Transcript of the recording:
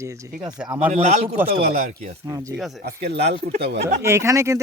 ঠিক আছে, আমার মনে লাল খুব কষ্ট কুর্তাওয়ালা আর কি আজকে। ঠিক আছে, আজকে লাল কুর্তাওয়ালা। এখানে কিন্তু।